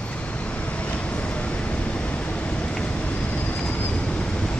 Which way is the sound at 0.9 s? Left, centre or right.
Left.